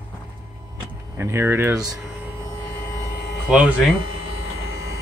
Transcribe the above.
And here it is closing.